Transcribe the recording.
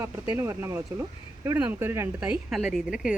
അപ്പുറത്തേലും ഒരെണ്ണം മുളച്ചുള്ളൂ. ഇവിടെ നമുക്കൊരു 2 തൈ നല്ല രീതിയിൽ.